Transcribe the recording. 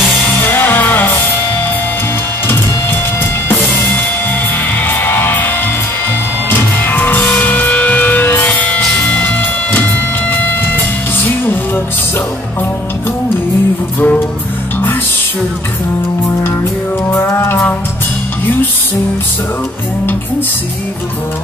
Yeah. You look so unbelievable. I sure could wear you out. You seem so inconceivable.